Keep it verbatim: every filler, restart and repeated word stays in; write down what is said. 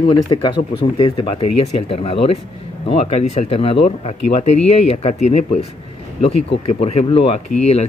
En este caso, pues un test de baterías y alternadores, ¿no? Acá dice alternador, aquí batería y acá tiene, pues, lógico que por ejemplo aquí el